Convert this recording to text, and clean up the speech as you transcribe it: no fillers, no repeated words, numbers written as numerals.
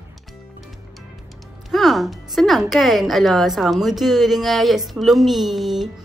Ha, senang kan? Alah, sama je dengan ayat sebelum ni.